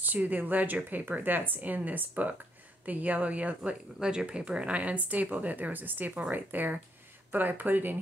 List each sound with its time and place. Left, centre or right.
0.0 s speech: right
4.0 s speech: centre; by 8.0 s right